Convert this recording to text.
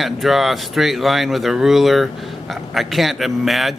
Draw a straight line with a ruler. I can't imagine.